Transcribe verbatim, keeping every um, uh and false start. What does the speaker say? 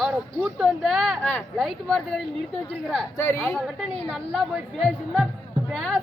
அவனை கூட்டு வந்த லைட் மரத்துக்கடியில் நிறுத்தி வச்சிருக்கிற. சரி. அவன்கிட்ட நீ நல்லா போய் பேசுனா பேச.